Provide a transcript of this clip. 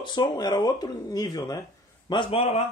Som, era outro nível, né? Mas bora lá.